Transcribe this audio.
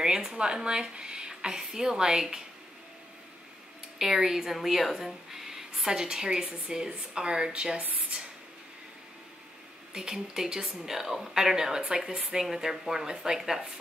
A lot in life. I feel like Aries and Leos and Sagittariuses are just, they just know. I don't know, it's like this thing that they're born with, like that.